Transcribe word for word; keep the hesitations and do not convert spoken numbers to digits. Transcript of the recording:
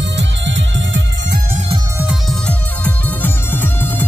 (no speech)